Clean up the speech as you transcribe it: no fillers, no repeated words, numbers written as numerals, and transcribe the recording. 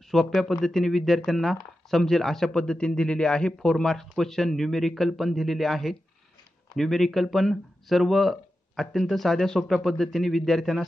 सोप्या पद्धतीने विद्यार्थ्यांना समजेल अशा पद्धतीने दिलेली आहे. 4 marks question, numerical पण दिलेले आहे. न्यूमेरिकल पण सर्व अत्यंत साध्या सोप्या पद्धतीने विद्यार्थ्यांना.